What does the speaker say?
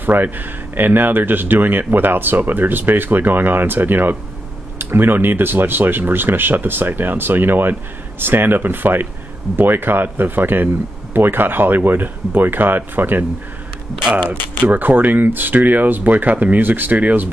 Right? And now they're just doing it without SOPA. They're just basically going on and said, you know, we don't need this legislation. We're just going to shut the site down. So you know what? Stand up and fight. Boycott Hollywood. Boycott fucking the recording studios. Boycott the music studios.